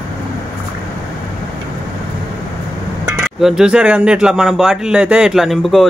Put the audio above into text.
ఇదిగో చూసారు కదండి, ఇట్లా మన బాటిల్ అయితే ఇట్లా నింపుకోవచ్చు.